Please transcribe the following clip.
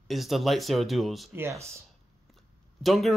Is the lightsaber duels. Yes. Don't get